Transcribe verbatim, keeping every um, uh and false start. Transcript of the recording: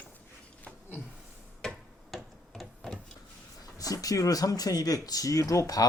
씨피유를 삼천이백 지로